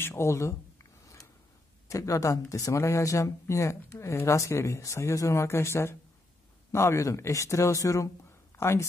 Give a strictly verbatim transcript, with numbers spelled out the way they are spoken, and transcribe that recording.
Oldu. Tekrardan desimale geleceğim. Yine e, rastgele bir sayı yazıyorum arkadaşlar. Ne yapıyordum? Eşittir'e basıyorum. Hangi